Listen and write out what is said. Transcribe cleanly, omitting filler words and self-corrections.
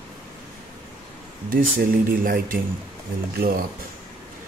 This LED lighting will glow up.